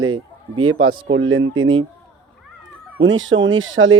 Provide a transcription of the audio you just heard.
BA pass করলেন তিনি। 1919 সালে।